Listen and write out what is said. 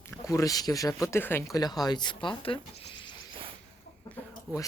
Курочки вже потихеньку лягають спати. Ось.